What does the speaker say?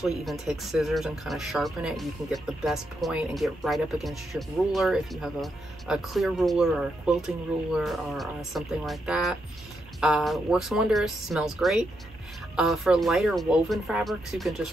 Even take scissors and kind of sharpen it. You can get the best point and get right up against your ruler if you have a clear ruler or a quilting ruler or something like that. Works wonders, smells great. For lighter woven fabrics, you can just